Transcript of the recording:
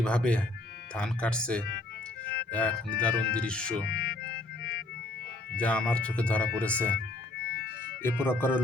এভাবে ধান কাটছে, এক নিদারুণ দৃশ্য যা আমার চোখে ধরা পড়েছে। এ প্রকারের।